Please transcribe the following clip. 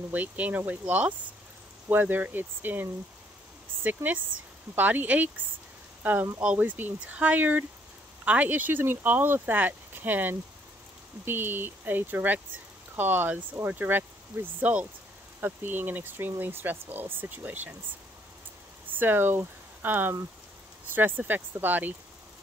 Weight gain or weight loss, whether it's in sickness, body aches, always being tired, eye issues. I mean, all of that can be a direct cause or direct result of being in extremely stressful situations. So stress affects the body.